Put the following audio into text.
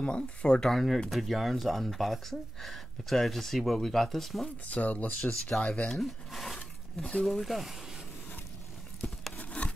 Month for Darn Good Yarns unboxing. I'm excited to see what we got this month, so let's just dive in and see what we got.